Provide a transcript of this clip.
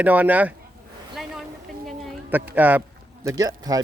นอนนะ ลายนอนมันเป็นยังไง ตะเกียถ่าย